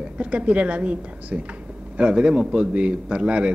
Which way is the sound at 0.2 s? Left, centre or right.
Right.